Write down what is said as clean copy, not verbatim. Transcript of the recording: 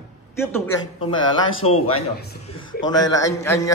Tiếp tục đi anh, hôm nay là live show của anh rồi. Hôm nay là anh.